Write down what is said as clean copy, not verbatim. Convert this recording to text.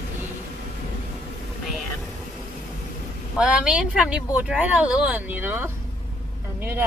Man. Well, I mean, from the boat ride alone, you know, I knew that.